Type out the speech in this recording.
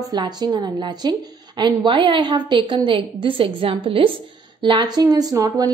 Of latching and unlatching, and why I have taken this example is, latching is not only